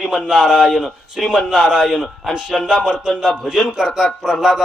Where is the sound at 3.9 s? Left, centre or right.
Centre.